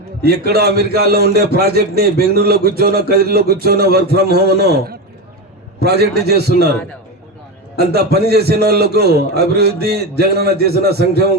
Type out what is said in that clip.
ఎక్కడో అమెరికాలో ఉండే ప్రాజెక్ట్ ని బెంగళూరులో కూర్చోనో కదిరిలో కూర్చోనో work from home అనో ప్రాజెక్ట్ ని చేస్తున్నారు. అంత పని చేసిన వాళ్లకు అభివృద్ధి జగనన్న చేసిన సంక్షేమం.